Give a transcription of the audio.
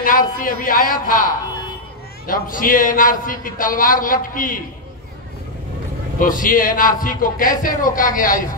NRC अभी आया था, जब CAA NRC की तलवार लटकी तो CAA NRC को कैसे रोका गया इस